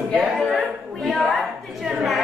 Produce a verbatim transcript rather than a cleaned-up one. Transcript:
Together we are the German.